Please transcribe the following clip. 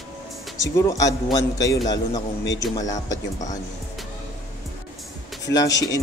Siguro add 1 kayo lalo na kung medyo malapad yung paa niyo. Flashy and